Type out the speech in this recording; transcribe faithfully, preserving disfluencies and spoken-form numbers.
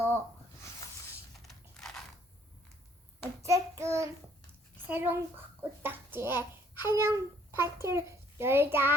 어쨌든 새로운 코딱지에 환영 파티를 열자.